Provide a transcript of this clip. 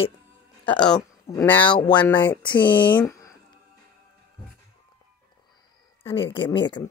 Uh-oh. Now 119. I need to get me a computer.